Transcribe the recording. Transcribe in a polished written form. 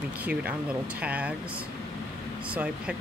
Be cute on little tags. So I picked